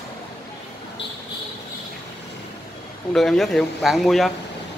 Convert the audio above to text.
Không được em giới thiệu bạn mua cho.